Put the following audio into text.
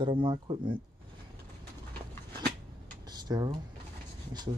Set up my equipment. Sterile. So.